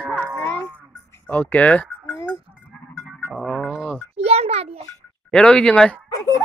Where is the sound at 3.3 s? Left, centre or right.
Centre.